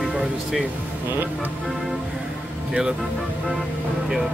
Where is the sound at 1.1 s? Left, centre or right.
Right.